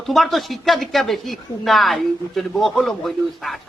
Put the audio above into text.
তোমার তো শিক্ষা দীক্ষা বেশি নাই, বুঝছো নি? বহলম হইলেও।